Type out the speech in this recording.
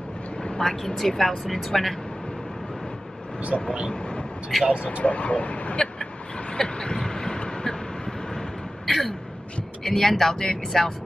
Like in 2020. Stop lying. 2024. In the end, I'll do it myself.